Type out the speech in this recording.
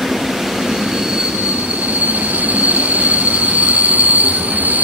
(no speech)